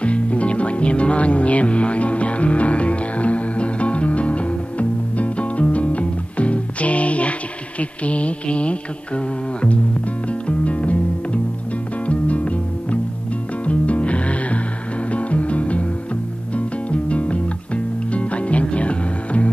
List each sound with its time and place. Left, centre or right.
0.0 s music: left
7.8 s mantra: left
10.6 s music: left
12.1 s music: left